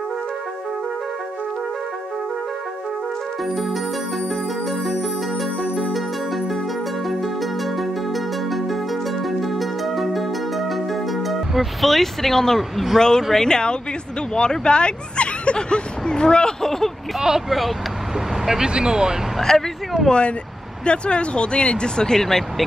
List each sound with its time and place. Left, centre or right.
3.4 s music: centre
5.4 s music: centre
13.0 s speech: centre
17.5 s speech: centre
18.3 s vehicle: centre
18.7 s speech: right
19.5 s speech: centre
20.1 s speech: left; by 22.7 s centre